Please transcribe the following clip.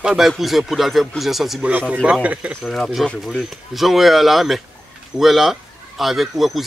M al bay kouzen poud al fè kouzen santi bon l ap fè yon pa. Jan w wè a la, men, ou wè la, avèk ou wè kouzen.